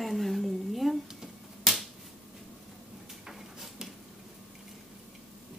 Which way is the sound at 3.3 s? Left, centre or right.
Centre.